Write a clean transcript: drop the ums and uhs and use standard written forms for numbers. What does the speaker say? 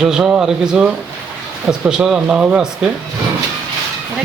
সহ আরও কিছু স্পেশাল রান্না হবে আজকে।